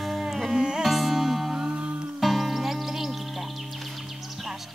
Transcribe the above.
Netrinkite. Taškas.